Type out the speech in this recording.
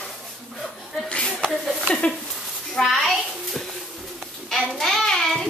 Right? And then.